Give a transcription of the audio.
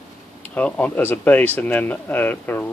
as a base, and then a